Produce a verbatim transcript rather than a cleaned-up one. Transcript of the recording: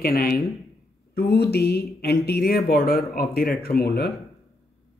Canine to the anterior border of the retromolar.